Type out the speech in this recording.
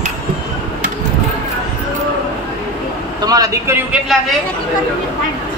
તમારા દીકરીઓ કેટલા છે? દીકરીઓને પાંચ.